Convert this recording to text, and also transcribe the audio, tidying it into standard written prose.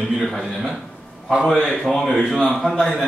의미를 가지냐면 과거의 경험에 의존한 판단이나.